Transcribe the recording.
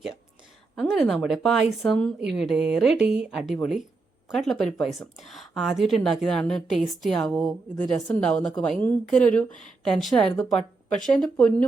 അങ്ങനെ നമ്മുടെ പായസം ഇവിടെ റെഡി. അടിപൊളി കടലപ്പരിപ്പ് പായസം ആദ്യമായിട്ട് ഉണ്ടാക്കിയതാണ്. ടേസ്റ്റി ആവോ, ഇത് രസം ഉണ്ടാവോ എന്നൊക്കെ ഭയങ്കര ഒരു ടെൻഷനായിരുന്നു. പക്ഷേ എന്റെ പൊന്നു.